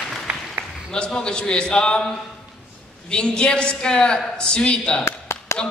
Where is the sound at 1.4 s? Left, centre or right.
Left.